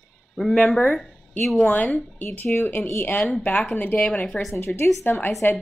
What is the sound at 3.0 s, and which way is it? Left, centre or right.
Speech, left.